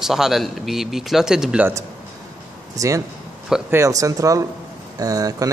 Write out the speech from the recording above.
هذا بي clotted blood، زين، pale central.